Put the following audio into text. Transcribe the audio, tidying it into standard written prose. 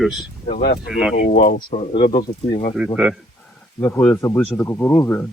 Звернув увагу, що рядок такий у нас знаходиться ближче до кукурузи.